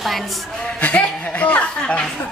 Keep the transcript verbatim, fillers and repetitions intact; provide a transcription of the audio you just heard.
Fans.